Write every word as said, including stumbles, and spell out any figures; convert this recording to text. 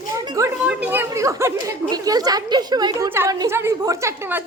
Good morning everyone. বিকেল চারটের সময় good morning. Sorry, ভোর চারটে বাজে।